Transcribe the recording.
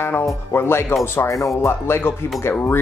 Or Lego, sorry, I know a lot Lego people get